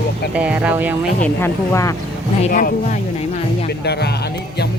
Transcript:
แต่เรายังไม่เห็นท่านผู้ว่าไหนท่านผู้ว่าอยู่ไหนมาหรือยัง เป็นดาราอันนี้ยังไม่